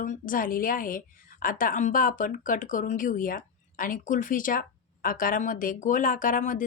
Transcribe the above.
झालेली आहे. आता आंबा आपण कट करून घेऊया आणि कुल्फीच्या आकारामध्ये, गोल आकारामध्ये.